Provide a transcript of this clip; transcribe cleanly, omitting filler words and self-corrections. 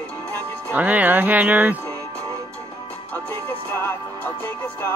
Okay. I'll take a stock. I'll take a stock.